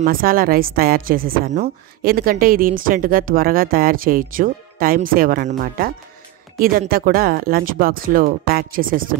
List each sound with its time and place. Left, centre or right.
0.0 s a woman's voice: right